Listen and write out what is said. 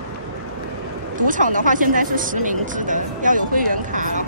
赌场的话，现在是实名制的，要有会员卡，然